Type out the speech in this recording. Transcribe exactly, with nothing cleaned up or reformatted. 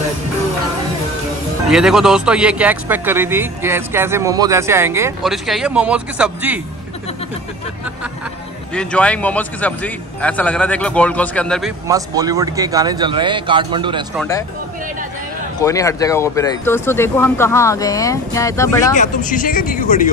ये देखो दोस्तों, ये क्या एक्सपेक्ट कर रही थी कि इसके ऐसे मोमोज ऐसे आएंगे और इसके ये मोमोज की सब्जी। ये एंजॉयिंग मोमोज की सब्जी। ऐसा लग रहा है देख लो गोल्ड कोस्ट के अंदर भी मस्त बॉलीवुड के गाने चल रहे हैं। काठमांडू रेस्टोरेंट है, कोई नहीं हट जाएगा कॉपीराइट। दोस्तों देखो हम कहाँ आ गए हैं, यहाँ इतना बड़ा। क्या तुम शीशे के क्यों खड़ी हो?